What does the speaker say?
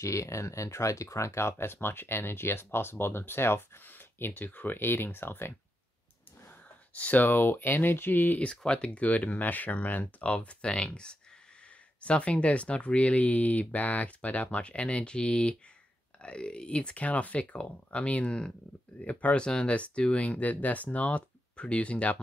And try to crank up as much energy as possible themselves into creating something. So energy is quite a good measurement of things. Something that is not really backed by that much energy, it's kind of fickle. I mean, a person that's not producing that